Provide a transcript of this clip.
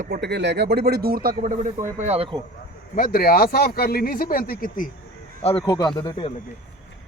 پٹ کے لے گیا۔ بڑی بڑی دور تک وڈے وڈے ٹوئے پئے آ۔ ویکھو، میں دریا صاف کرن لئی نہیں سی بینتی کیتی۔ آ ویکھو، گند دے ڈھیر لگے۔